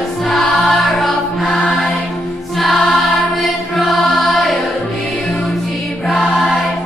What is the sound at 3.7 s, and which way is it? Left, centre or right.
Music, centre.